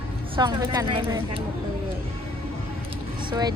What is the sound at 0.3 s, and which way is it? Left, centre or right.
Speech, centre.